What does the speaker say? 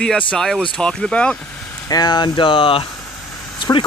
DSi I was talking about, and it's pretty